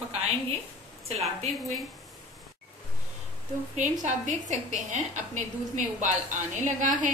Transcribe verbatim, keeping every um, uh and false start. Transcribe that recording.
पकाएंगे चलाते हुए। तो फ्रेंड्स, आप देख सकते हैं अपने दूध में उबाल आने लगा है।